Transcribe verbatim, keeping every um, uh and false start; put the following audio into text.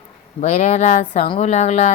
बैऱ्याला सांगू लागला.